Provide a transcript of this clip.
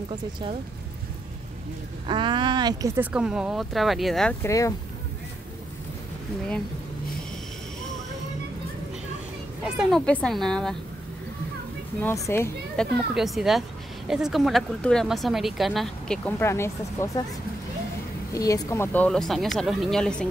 Cosechado. Ah, es que esta es como otra variedad, creo. Bien. Estas no pesan nada. No sé, da como curiosidad. Esta es como la cultura más americana que compran estas cosas. Y es como todos los años a los niños les